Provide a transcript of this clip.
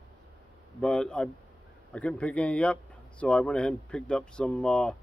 But I couldn't pick any up, so I went ahead and picked up some